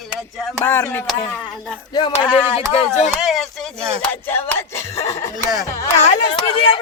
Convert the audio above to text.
બહાર નીકળે. જો અમારે દેવી ગીત ગાય જો. એ હાલો શ્રીજી.